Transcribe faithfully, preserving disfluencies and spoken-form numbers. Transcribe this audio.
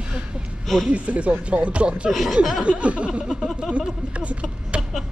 What he says on John John.